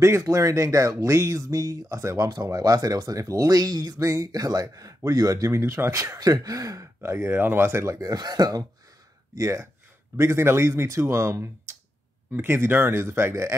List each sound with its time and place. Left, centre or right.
0.0 s speech: right
2.2 s speech: right
4.0 s speech: right
4.3 s speech: right
5.6 s speech: right
6.1 s speech: right
7.2 s a man's voice: right
8.2 s speech: right
9.3 s a man's voice: right